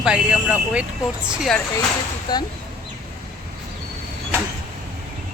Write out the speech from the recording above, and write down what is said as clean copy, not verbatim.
বাইরে আমরা ওয়েট করছি। আর এই যে তুতান।